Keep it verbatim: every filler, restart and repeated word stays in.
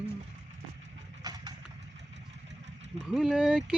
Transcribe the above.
ভুলে।